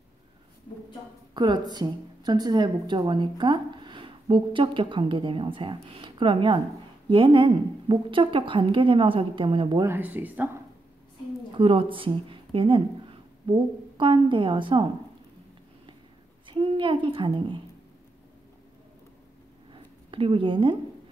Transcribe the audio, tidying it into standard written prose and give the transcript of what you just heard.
목적. 그렇지. 전치사의 목적어니까 목적격 관계대명사야. 그러면 얘는 목적격 관계대명사이기 때문에 뭘 할 수 있어? 생략. 그렇지. 얘는 목관대여서 생략이 가능해. 그리고 얘는